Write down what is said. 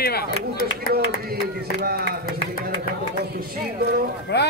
Augusto Schirosi che si va a classificare al quarto posto singolo.